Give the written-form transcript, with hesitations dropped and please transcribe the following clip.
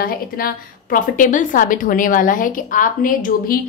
है, इतना प्रॉफिटेबल साबित होने वाला है कि आपने जो भी